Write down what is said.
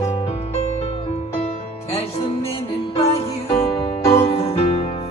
Catch the men in bayou.